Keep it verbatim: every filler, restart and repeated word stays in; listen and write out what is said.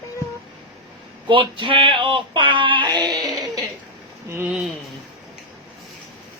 กดแชร์ออกไป อืม